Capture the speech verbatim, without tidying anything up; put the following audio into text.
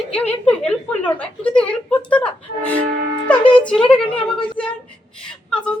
কেউ একটু হেল্প করলো না। একটু যদি হেল্প করতো না, তাহলে এই ছেলেটাকে নিয়ে আমার কাছে আর।